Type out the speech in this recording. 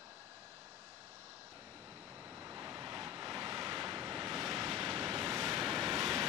(no speech)